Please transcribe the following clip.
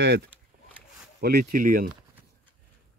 Полиэтилен.